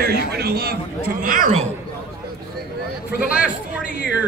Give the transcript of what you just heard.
You're going to love tomorrow. For the last 40 years,